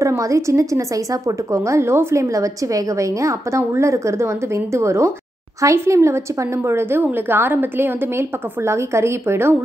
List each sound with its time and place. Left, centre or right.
0.0 s a woman's voice: right